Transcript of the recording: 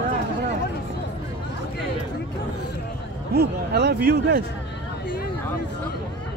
I love you guys.